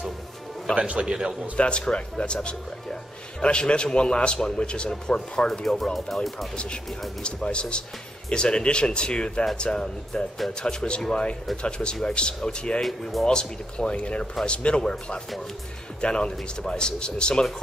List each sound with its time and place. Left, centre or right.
0.7 s a man's voice: right
1.6 s a man's voice: left
5.9 s speech: centre
6.5 s a man's voice: left
12.8 s a man's voice: centre; by 17.5 s left